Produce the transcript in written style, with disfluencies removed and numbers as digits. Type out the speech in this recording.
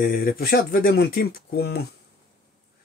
Reproșat. Vedem în timp cum.